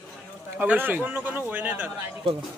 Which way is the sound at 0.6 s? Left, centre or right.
Right.